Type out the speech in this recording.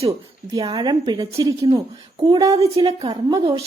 വ്യാഴം പിഴച്ചിരിക്കുന്നു. കൂടാതെ ചില കർമ്മദോഷ.